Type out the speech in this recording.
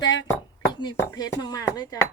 แต่พริกนี่เผ็ดมากๆเลยจ้ะ